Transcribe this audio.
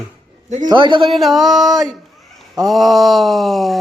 তো এটা তো নাই।